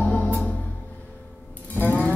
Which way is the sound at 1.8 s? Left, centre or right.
Left.